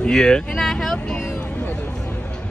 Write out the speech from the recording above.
Yeah. Can I help you?